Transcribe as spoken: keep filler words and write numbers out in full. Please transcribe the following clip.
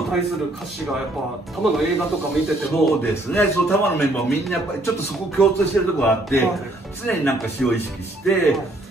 対する歌詞がやっぱ多摩の映画とか見てても。そうですね、そう、多摩のメンバーみんなやっぱりちょっとそこ共通してるところがあって、はい、常になんか詩を意識して、はい。